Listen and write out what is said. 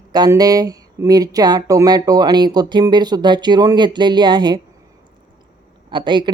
कांदे, मिरच्या, टोमॅटो आणि कोथिंबीरसुद्धा चिरून घेतलेली आहे. आता इकडे.